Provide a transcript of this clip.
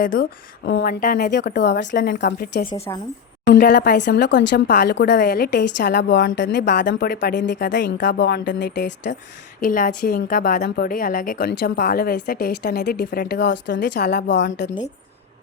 వంట అనేది ఒక 2 అవర్స్లో నేను కంప్లీట్ చేసేసాను. ఉండ్రాల పాయసంలో కొంచెం పాలు కూడా వేయాలి, టేస్ట్ చాలా బాగుంటుంది. బాదం పొడి పడింది కదా, ఇంకా బాగుంటుంది టేస్ట్. ఇలాచి ఇంకా బాదం పొడి అలాగే కొంచెం పాలు వేస్తే టేస్ట్ అనేది డిఫరెంట్గా వస్తుంది, చాలా బాగుంటుంది.